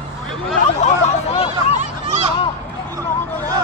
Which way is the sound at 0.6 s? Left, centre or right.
Left.